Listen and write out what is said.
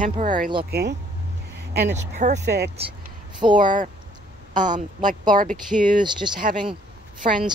Contemporary looking, and it's perfect for like barbecues, just having friends.